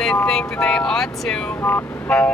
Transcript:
They think that they ought to.